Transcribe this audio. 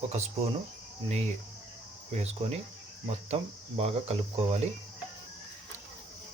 ఒక స్పూను నెయ్యి వేసుకొని మొత్తం బాగా కలుపుకోవాలి.